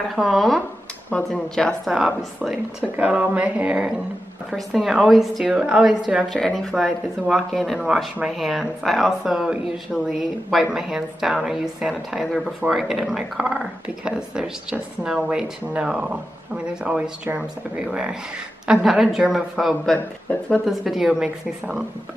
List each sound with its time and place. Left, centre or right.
0.1 s speech: centre
1.9 s speech: centre
4.5 s speech: centre
6.3 s speech: centre
20.2 s speech: centre
20.6 s speech: centre